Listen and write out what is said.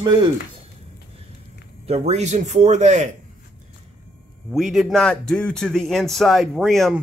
Smooth. The reason for that, we did not do to the inside rim.